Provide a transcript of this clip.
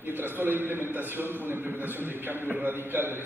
Mientras toda la implementación fue una implementación de cambio radical del